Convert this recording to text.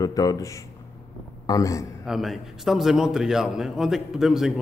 Todos. Amém. Amém. Estamos em Montreal, né? Onde é que podemos encontrar?